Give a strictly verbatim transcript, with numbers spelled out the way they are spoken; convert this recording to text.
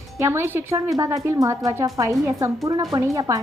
यामुळे शिक्षण विभागातील महत्त्वाच्या फाईल या संपूर्णपणे या पाण्यात.